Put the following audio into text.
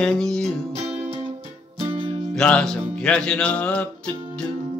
And you got some catching up to do.